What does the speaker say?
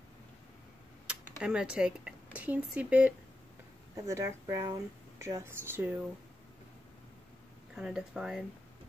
I'm going to take a teensy bit of the dark brown just to kind of define.